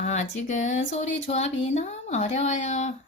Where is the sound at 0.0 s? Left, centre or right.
Left.